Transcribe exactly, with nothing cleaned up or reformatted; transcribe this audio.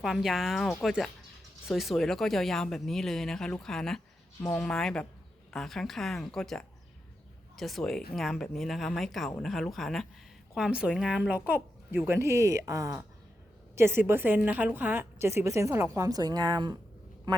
ความยาวก็จะ สวยๆ แล้วก็ยาวๆแบบนี้เลยนะคะ ลูกค้านะ มองไม้แบบ ข้างๆก็จะจะสวยงามแบบนี้นะคะ ไม้เก่านะคะ ลูกค้านะ ความสวยงามเราก็อยู่กันที่ เจ็ดสิบเปอร์เซ็นต์นะคะ ลูกค้า เจ็ดสิบเปอร์เซ็นต์สำหรับความสวยงาม